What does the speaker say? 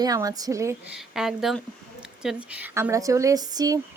আমার ছেলে একদম, আমরা চলে এসেছি।